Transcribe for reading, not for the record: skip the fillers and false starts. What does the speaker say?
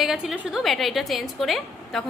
গেছিলো, শুধু ব্যাটারিটা চেঞ্জ করে তখন।